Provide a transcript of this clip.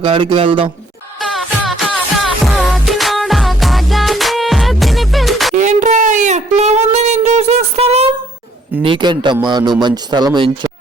కాడికి వెళ్దాం. ఏంట్రా, ఎట్లా ఉంది నేను చూసే స్థలం? నీకేంటమ్మా, నువ్వు మంచి స్థలం ఎంచు.